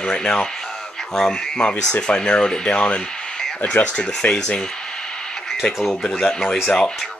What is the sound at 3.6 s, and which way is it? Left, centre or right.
Speech, left.